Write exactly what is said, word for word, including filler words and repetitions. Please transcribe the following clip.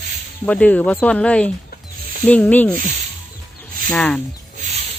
บ่ดื้อบ่ซนเลย นิ่งนิ่ง นาน